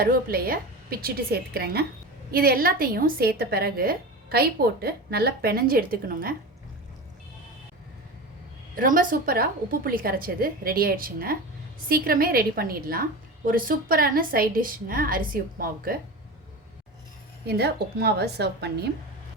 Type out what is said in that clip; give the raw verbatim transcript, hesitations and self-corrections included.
கருவேப்பிலையை பிச்சுட்டு சேர்த்துக்கிறேங்க. இது எல்லாத்தையும் சேர்த்த பிறகு கை போட்டு நல்லா பிணைஞ்சு எடுத்துக்கணுங்க. ரொம்ப சூப்பராக உப்பு புளி கரைச்சது ரெடி ஆயிடுச்சுங்க. சீக்கிரமே ரெடி பண்ணிடலாம். ஒரு சூப்பரான சைட் டிஷ்ங்க அரிசி உப்புமாவுக்கு. இந்த உப்புமாவை சர்வ் பண்ணி.